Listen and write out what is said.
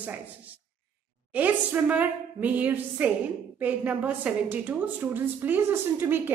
Exercises. Ace Swimmer Mihir Sen, page number 72. Students, please listen to me.